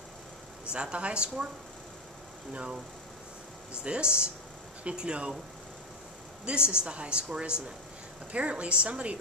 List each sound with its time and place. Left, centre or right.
0.7 s speech: right
3.8 s speech: right
6.4 s a woman's voice: right